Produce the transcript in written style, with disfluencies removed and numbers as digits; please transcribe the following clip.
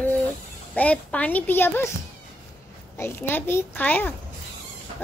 पानी पिया, बस इतना भी खाया।